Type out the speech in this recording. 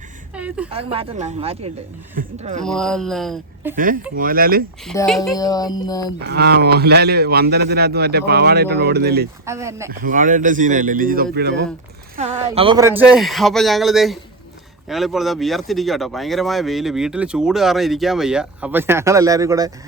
അത് മാറ്റണ്ട, മാറ്റിയിട്ട്. മോഹൻലാല്. ആ മോഹൻലാല് വന്ദനത്തിനകത്ത് മറ്റേ പാവാട ഇട്ടോണ്ട് ഓടുന്നില്ലേ? പാവാട ഇട്ട സീനല്ലേ ലിജി തൊപ്പിയിടുമ്പോ. അപ്പൊ ഫ്രണ്ട്സേ, അപ്പൊ ഞങ്ങളിപ്പോൾ ഇതാ വിയർത്തിരിക്കുക കേട്ടോ. ഭയങ്കരമായ വെയിൽ, വീട്ടിൽ ചൂട് കാരണം ഇരിക്കാൻ വയ്യ. അപ്പൊ ഞങ്ങളെല്ലാവരും കൂടെ.